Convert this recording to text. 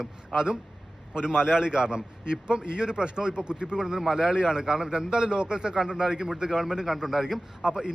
അതും ഒരു മലയാളി കാരണം. ഇപ്പം ഈ ഒരു പ്രശ്നവും ഇപ്പോൾ കുത്തിപ്പിക്കൊണ്ടുവന്ന മലയാളിയാണ്. കാരണം ഇതെന്തായാലും ലോക്കൽസ് കണ്ടിട്ടുണ്ടായിരിക്കും, ഇവിടുത്തെ ഗവൺമെൻറ്റും കണ്ടിട്ടുണ്ടായിരിക്കും. അപ്പോൾ.